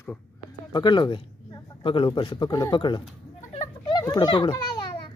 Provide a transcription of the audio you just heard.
पकड़ लोगे? पकड़ो ऊपर से, पकड़ लो पकड़ लो पकड़ो पकड़ो।